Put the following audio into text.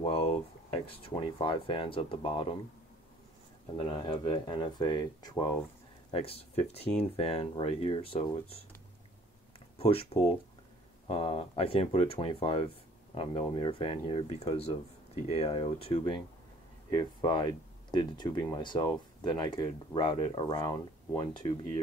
12X25 fans at the bottom, and then I have an NF-A12X15 fan right here, so it's push-pull. I can't put a 25 millimeter fan here because of the AIO tubing. If I did the tubing myself, then I could route it around one tube here.